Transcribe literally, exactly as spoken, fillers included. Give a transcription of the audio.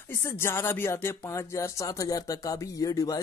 इससे ज्यादा भी आते हैं, पांच हजार सात हजार तक का भी ये डिवाइस।